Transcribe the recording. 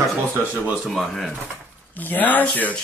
How close that shit was to my hand. Yes. Nah, chill.